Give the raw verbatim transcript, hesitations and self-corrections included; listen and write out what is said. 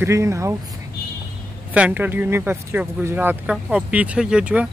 Green house Central University of Gujarat का। और पीछे ये जो है।